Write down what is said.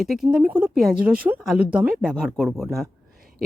এতে কিন্তু আমি কোনো পেঁয়াজ রসুন আলুর দমে ব্যবহার করব না।